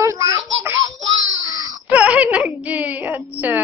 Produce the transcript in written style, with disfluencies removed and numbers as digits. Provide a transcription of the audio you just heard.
তাই নাকি? আচ্ছা।